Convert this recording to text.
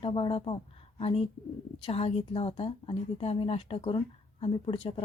वडापाव आणि चहा घेतला होता आणि तिथे आम्ही नाश्ता करून आम्ही पुढच्या.